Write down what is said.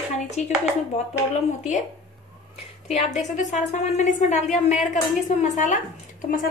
खानी चाहिए क्योंकि उसमें बहुत प्रॉब्लम होती है। तो ये आप देख सकते हो सारा सामान मैंने इसमें डाल दिया। मैं ऐड करूंगी इसमें मसाला। तो मसाला।